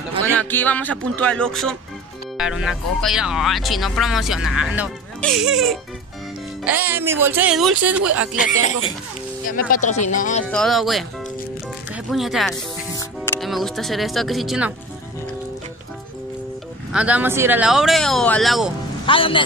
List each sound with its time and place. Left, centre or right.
0.4 s speech: centre
9.5 s speech: left
10.5 s speech: centre
12.1 s speech: centre
16.9 s speech: centre
19.0 s a man's voice: centre